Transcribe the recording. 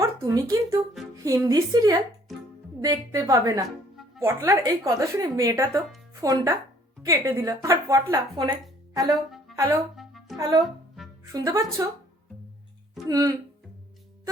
তুমি কিন্তু হিন্দি সিরিয়াল দেখতে পাবে না। পটলার এই কথা শুনে মেয়েটা তো ফোনটা কেটে দিল। আর পটলা ফোনে hello hello hello, শুনতে পাচ্ছ? হুম।